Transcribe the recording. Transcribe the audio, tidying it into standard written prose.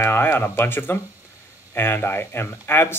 eye on a bunch of them, and I am